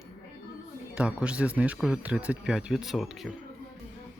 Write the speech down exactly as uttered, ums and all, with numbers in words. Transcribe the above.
Також зі знижкою тридцять п'ять відсотків.